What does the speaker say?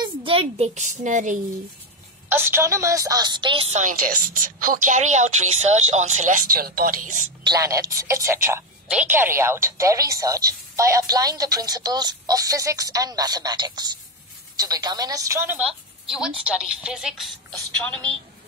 Is the dictionary. Astronomers are space scientists who carry out research on celestial bodies, planets, etc. They carry out their research by applying the principles of physics and mathematics. To become an astronomer, you would study physics, astronomy,